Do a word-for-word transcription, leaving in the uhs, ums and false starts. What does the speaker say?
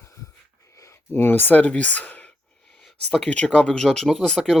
Mm, Serwis z takich ciekawych rzeczy. No to jest takie.